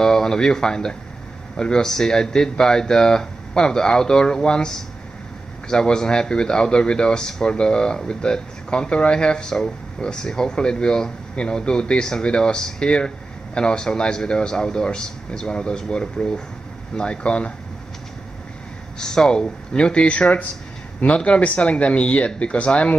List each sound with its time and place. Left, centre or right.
0.0 s speech: centre
18.9 s speech: centre